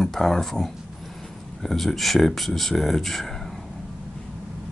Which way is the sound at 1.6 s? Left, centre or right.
Centre.